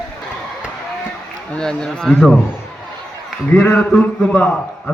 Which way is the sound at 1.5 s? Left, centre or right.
Centre.